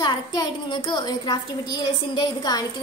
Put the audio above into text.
കറക്റ്റായിട്ട് നിങ്ങൾക്ക് ക്രാഫ്റ്റ് മെറ്റീരിയൽസിന്റെ ഇത് കാണിക്കുന്ന.